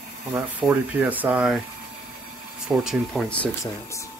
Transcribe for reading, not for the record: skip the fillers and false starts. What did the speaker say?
I'm at 40 PSI, 14.6 amps.